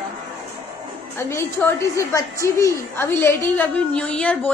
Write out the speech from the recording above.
और मेरी छोटी सी बच्ची भी अभी लेटी हुई, अभी न्यू ईयर।